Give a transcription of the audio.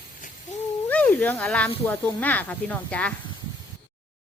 โอ้ยเหลืองอลามทั่วทงหน้าค่ะพี่น้องจ๋า